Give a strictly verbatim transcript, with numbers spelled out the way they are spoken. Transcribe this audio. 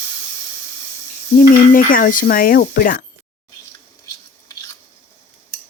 ഇനി മീനിലേക്ക് ആവശ്യമായ ഉപ്പിടാം.